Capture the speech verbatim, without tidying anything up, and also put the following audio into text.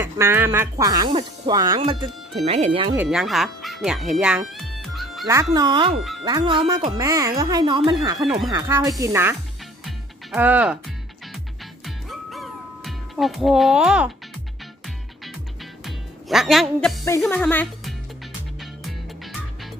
มามาขวางมาขวางมันจะเห็นไหมเห็นยังเห็นยังคะเนี่ยเห็นยัง รักน้องรักน้องมากกว่าแม่ก็ให้น้องมันหาขนมหาข้าวให้กินนะ เออ โอ้โห ยังยังจะปีนขึ้นมาทำไม